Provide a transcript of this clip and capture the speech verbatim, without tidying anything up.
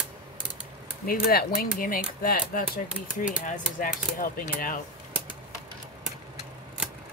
Maybe that wing gimmick that Valtryek V three has is actually helping it out.